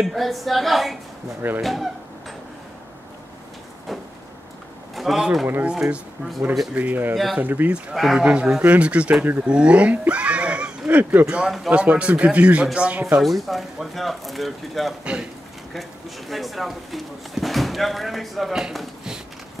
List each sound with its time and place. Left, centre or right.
0.0 s speech: centre
4.9 s pigeon: centre
5.2 s speech: centre; by 7.7 s right
7.9 s speech: centre
8.2 s speech: centre
11.4 s speech: centre
11.7 s speech: centre
13.2 s speech: centre